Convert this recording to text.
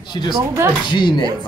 She just Golda? A G name.